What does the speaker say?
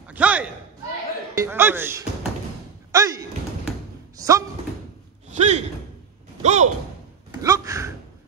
1、2、3、4、5、6。